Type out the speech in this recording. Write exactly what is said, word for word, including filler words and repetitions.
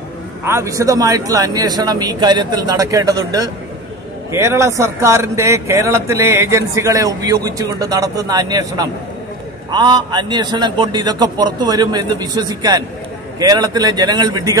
ആ വിശദമായിട്ടുള്ള അന്വേഷണം ഈ കാര്യത്തിൽ നടക്കേണ്ടതുണ്ട്. കേരള സർക്കാരിന്റെ കേരളത്തിലെ ഏജൻസികളെ ഉപയോഗിച്ചുകൊണ്ട് നടത്തുന്ന അന്വേഷണം, ആ അന്വേഷണം കൊണ്ട് ഇതൊക്കെ പുറത്തു വരും എന്ന് വിശ്വസിക്കാൻ കേരളത്തിലെ ജനങ്ങൾ വിഡ്ഢികൾ.